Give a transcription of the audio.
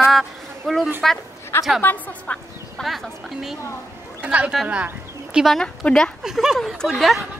24 jam. Aku pansos, Pak. Pansos, Pak. Ini kenalkan. Gimana? Udah? Udah.